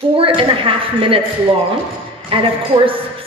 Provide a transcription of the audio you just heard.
4.5 minutes long, and of course,